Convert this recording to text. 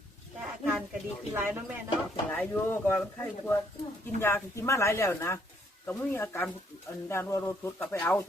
แต่อาการก็ดีขึ้นหลายเนาะแม่เนาะ หลายอยู่ก็ว่ามันไข้กลัวกินยาก็กินมาหลายแล้วนะก็ไม่มีอาการอันด้านว่าโรคทุดก็ไปเอา